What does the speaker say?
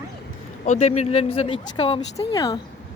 O demirlerin üzerine ilk çıkamamıştın ya.